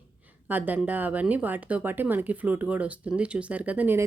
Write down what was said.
ఆ దండ అవన్నీ వాటితో పాటే మనకి ఫ్లూట్ కూడా వస్తుంది. చూసారు కదా, నేనైతే.